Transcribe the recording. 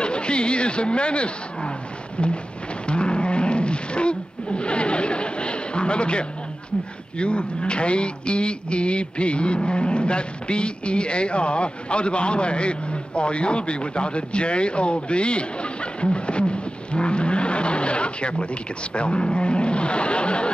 He is a menace. Now look here. You K-E-E-P that B-E-A-R out of our way, or you'll be without a J-O-B. Be careful, I think he can spell.